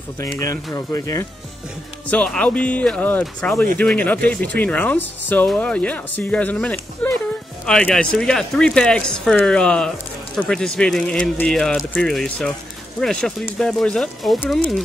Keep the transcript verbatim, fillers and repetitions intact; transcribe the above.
Thing again, real quick here. So I'll be uh, probably doing an update between rounds. So uh, yeah, I'll see you guys in a minute. Later. All right, guys. So we got three packs for uh, for participating in the uh, the pre-release. So we're gonna shuffle these bad boys up, open them, and